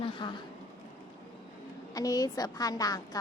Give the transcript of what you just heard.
นะคะ อันนี้เสือพานด่างกับ